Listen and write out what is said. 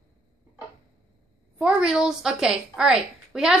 4 riddles. Okay, alright. We have